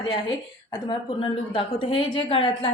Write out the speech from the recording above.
आहे. आता तुम्हाला पूर्ण लुक दाखवते. हे जे गळ्यातलं.